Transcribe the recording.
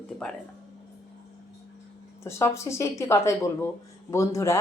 পারে না। তো সবশেষে একটি কথাই বলবো বন্ধুরা।